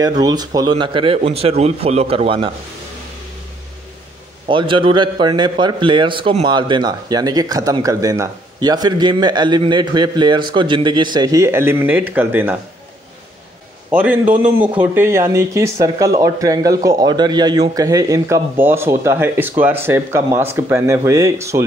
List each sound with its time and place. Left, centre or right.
0.2 s a man's voice: centre
4.5 s a man's voice: right
13.8 s a man's voice: centre